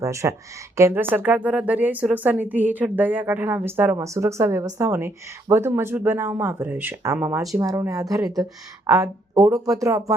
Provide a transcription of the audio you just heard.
છે. કેન્દ્ર સરકાર દ્વારા દરિયાઈ સુરક્ષા નીતિ હેઠળ દરિયાકાંઠાના વિસ્તારોમાં સુરક્ષા વ્યવસ્થાઓને વધુ મજબૂત બનાવવામાં આવી રહી છે. આમાં માછીમારોને આધારિત આ ઓળખપત્રો આપવા.